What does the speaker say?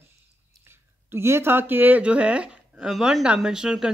तो ये था कि जो है वन डायमेंशनल।